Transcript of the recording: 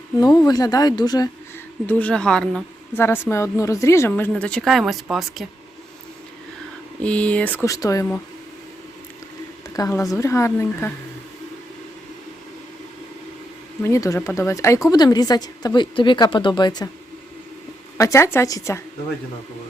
Ну, виглядають дуже, дуже гарно. Зараз ми одну розріжемо, ми ж не дочекаємось паски. І скуштуємо. Така глазурь гарненька. Мені дуже подобається. А яку будемо різати? Тобі яка подобається? Оця, ця чи ця? Давай одинаково.